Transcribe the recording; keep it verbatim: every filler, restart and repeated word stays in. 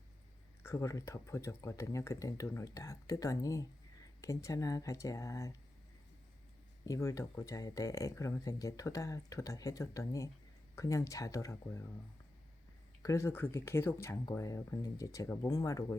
그거를 덮어줬거든요. 그때 눈을 딱 뜨더니 괜찮아 가재야, 이불 덮고 자야 돼. 그러면서 이제 토닥토닥 해줬더니 그냥 자더라고요. 그래서 그게 계속 잔 거예요. 근데 이제 제가 목마르고.